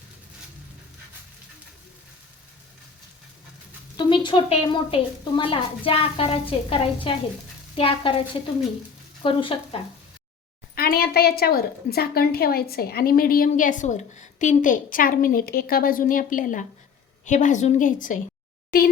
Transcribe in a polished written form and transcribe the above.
तुम्ही छोटे मोठे तुम्हाला ज्या आकाराचे करायचे आहेत त्या आकाराचे तुम्ही करू शकता. आणि आता याच्यावर झाकण ठेवायचं आहे आणि मीडियम गॅसवर 3 ते 4 मिनिट एका बाजूने आपल्याला हे भाजून घ्यायचं आहे. 3